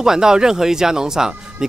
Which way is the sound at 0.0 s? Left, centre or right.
Centre.